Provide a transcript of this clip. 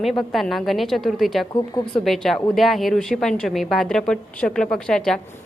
भक्तांना गणेश चतुर्थीच्या खूप खूप शुभेच्छा. उद्या आहे ऋषीपंचमी, भाद्रपद शुक्ल पक्षाच्या.